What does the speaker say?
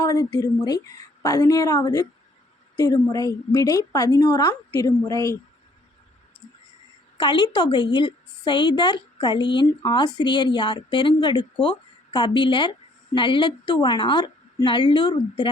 திருமுறை, 17வது திருமுறை. விடை 11ஆம் திருமுறை. கலித்தொகையில் செய்தற்கலியின் ஆசிரியர் யார்? பெருங்கடுங்கோ, கபிலர், நல்லத்துவனார், நல்லுருத்திரர்.